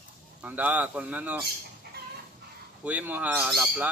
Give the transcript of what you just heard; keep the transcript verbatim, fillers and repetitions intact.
Andaba, por lo menos fuimos a la playa.